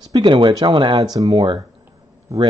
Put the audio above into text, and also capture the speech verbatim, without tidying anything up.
Speaking of which, I want to add some more red.